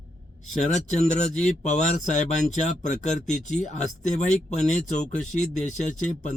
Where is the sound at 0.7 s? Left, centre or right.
Left.